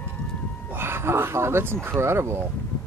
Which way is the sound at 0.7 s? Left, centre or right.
Right.